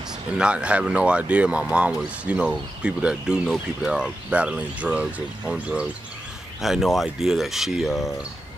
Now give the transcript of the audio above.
And not having no idea my mom was, you know, people that do know people that are battling drugs or on drugs. I had no idea that she